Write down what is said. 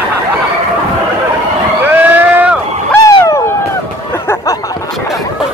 Yeah!